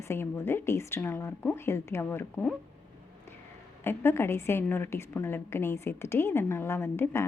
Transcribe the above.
செய்யும்போது டேஸ்ட்டு நல்லாயிருக்கும், ஹெல்த்தியாகவும் இருக்கும். இப்போ கடைசியாக இன்னொரு டீஸ்பூன் அளவுக்கு நெய் சேர்த்துட்டு இதை நல்லா வந்து